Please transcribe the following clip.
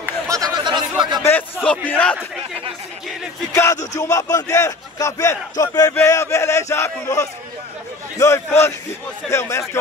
Bota coisa na sua cabeça, sou pirata. Significado de uma bandeira, caveira, Chopper veio a velejar conosco. Não importa que tem o mestre que eu.